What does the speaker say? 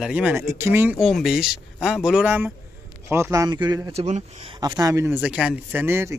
Mana 2015, ha, bo'laveradimi? Holatlarini ko'ringlarchi buni. Avtomobilimizda konditsioner,